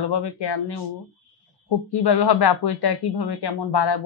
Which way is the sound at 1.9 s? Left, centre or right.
Left.